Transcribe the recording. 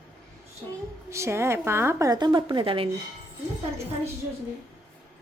ಶೇ ಪಾಪ ರಥಂ ಬರ್ಪುನೆ ತಲೆನಿ. ತನಿಷ್ ಜೋಜ್ನಿ.